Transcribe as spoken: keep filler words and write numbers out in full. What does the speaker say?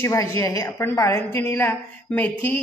भाजी आहे. आपण बाळंतिणीला मेथी.